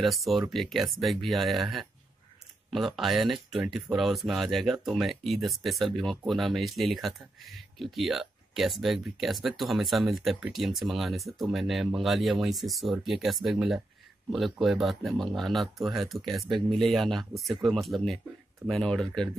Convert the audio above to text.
मेरा 100 रुपये कैशबैक भी आया है, मतलब आया नहीं, 24 आवर्स में आ जाएगा। तो मैं ईद स्पेशल भी वहाँ कोना में इसलिए लिखा था क्योंकि कैशबैक तो हमेशा मिलता है पेटीएम से मंगाने से। तो मैंने मंगा लिया वहीं से, 100 रुपये कैशबैक मिला। बोले कोई बात नहीं, मंगाना तो है तो कैशबैक मिले या ना उससे कोई मतलब नहीं, तो मैंने ऑर्डर कर दिया।